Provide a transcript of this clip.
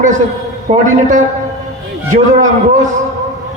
কংগ্রেসের কোঅর্ডিনেটর যদুরাম ঘোষ।